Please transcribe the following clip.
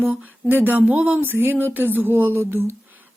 Не дамо вам згинути з голоду.